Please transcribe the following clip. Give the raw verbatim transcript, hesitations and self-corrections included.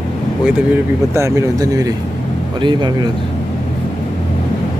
हो त फेरि विपद त हामीलाई हुन्छ नि फेरि, अरे हामीलाई हुन्छ।